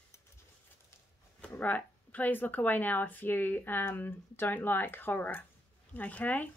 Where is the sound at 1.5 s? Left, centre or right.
Left.